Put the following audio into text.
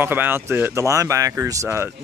Talk about the linebackers.